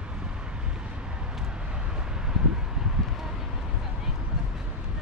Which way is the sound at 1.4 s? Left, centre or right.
Centre.